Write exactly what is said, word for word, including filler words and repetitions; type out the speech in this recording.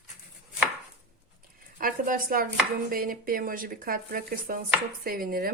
Arkadaşlar, videomu beğenip bir emoji, bir kalp bırakırsanız çok sevinirim.